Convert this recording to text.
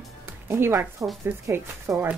And he likes Hostess cakes, so I